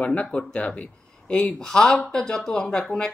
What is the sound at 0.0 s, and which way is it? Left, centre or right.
Speech, left.